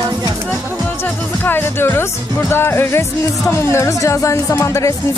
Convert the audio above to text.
Kullanıcı adınızı kaydediyoruz. Burada resminizi tamamlıyoruz. Cihaz aynı zamanda resminizi